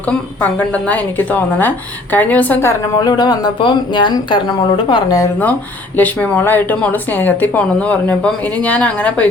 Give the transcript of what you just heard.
പങ്കുണ്ടെന്നാണ് എനിക്ക് തോന്നണേ. കഴിഞ്ഞ ദിവസം കർണമോൾ ഇവിടെ വന്നപ്പോൾ ഞാൻ കർണമോളോട് പറഞ്ഞായിരുന്നു, ലക്ഷ്മി മോളായിട്ട് മോള് സ്നേഹത്തിൽ പോകണമെന്ന് പറഞ്ഞപ്പം ഇനി ഞാൻ അങ്ങനെ.